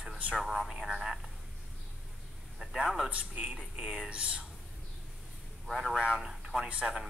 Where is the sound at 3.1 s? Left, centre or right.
Right.